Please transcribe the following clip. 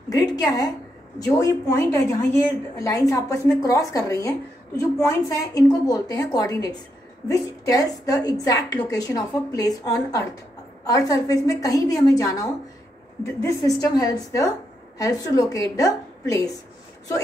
Grid क्या है? जो ये पॉइंट है जहाँ ये लाइंस आपस में क्रॉस कर रही हैं, तो जो पॉइंट्स हैं इनको बोलते हैं coordinates, which tells the exact location of a place on earth. Earth surface में कहीं भी हमें जाना हो, this system helps to locate the place. So.